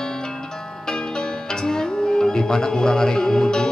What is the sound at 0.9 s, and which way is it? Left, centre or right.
Music, left.